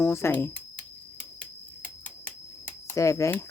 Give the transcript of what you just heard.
ใส่ แซ่บเลย